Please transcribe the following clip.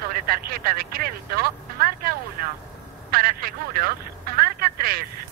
Sobre tarjeta de crédito, marca 1. Para seguros, marca 3.